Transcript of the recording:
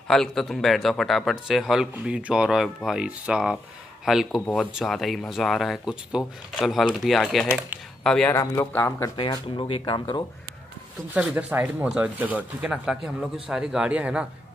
Hulk तो तुम बैठ जाओ फटाफट से। हल्क भी जा रहा है भाई साहब, हल्क को बहुत ज़्यादा ही मज़ा आ रहा है कुछ तो। चलो हल्क भी आ गया है। अब यार हम लोग काम करते हैं यार, तुम लोग एक काम करो, तुम सब इधर साइड में हो जाओ एक जगह, ठीक है ना, ताकि हम लोग की सारी गाड़ियाँ हैं ना।